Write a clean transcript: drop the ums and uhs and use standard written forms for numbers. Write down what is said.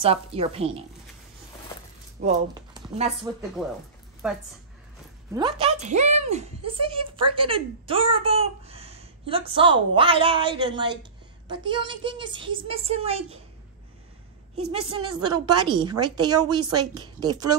Up your painting. Will mess with the glue. But look at him. Isn't he freaking adorable? He looks all wide-eyed and like, but the only thing is he's missing his little buddy, right? They always like, they float.